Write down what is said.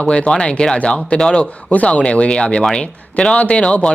ကွယ်သွားနိုင်ခဲ့တာကြောင့်တစ်တော်တို့ဥဆောင်ကိုနဲ့ဝေးခဲ့ရပြန်ပါတယ်။တစ်တော်အသင်းတို့ဘော